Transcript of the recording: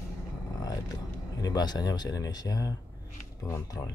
Nah, itu. Ini bahasanya bahasa Indonesia, pengontrolnya.